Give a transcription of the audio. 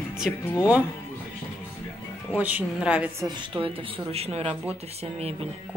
Тепло. Очень нравится, что это все ручной работы, вся мебель.